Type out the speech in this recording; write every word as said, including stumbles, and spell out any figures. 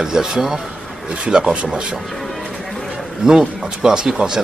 Et sur la consommation. Nous, en tout cas en ce qui concerne